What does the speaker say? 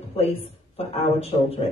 Place for our children.